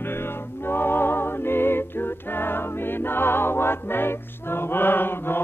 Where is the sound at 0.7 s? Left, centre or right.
Left.